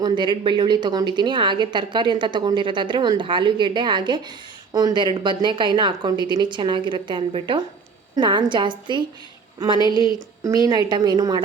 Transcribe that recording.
ಒಂದೆರಡು ಬೆಳ್ಳುಳ್ಳಿ ತೊಗೊಂಡಿದ್ದೀನಿ. ಹಾಗೆ ತರಕಾರಿ ಅಂತ ತೊಗೊಂಡಿರೋದಾದರೆ ಒಂದು ಆಲೂಗೆಡ್ಡೆ, ಹಾಗೆ ಒಂದೆರಡು ಬದನೆಕಾಯಿನ ಹಾಕ್ಕೊಂಡಿದ್ದೀನಿ, ಚೆನ್ನಾಗಿರುತ್ತೆ ಅಂದ್ಬಿಟ್ಟು. ನಾನು ಜಾಸ್ತಿ ಮನೇಲಿ ಮೀನು ಐಟಮ್ ಏನು.